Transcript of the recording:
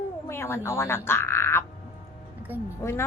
แมวมันอ้อนอะกาบ แล้วก็อย่างนี้ อุ้ยน่า